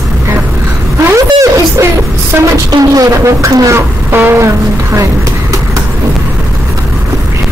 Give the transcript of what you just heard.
Why is there so much in here that won't come out all at one time?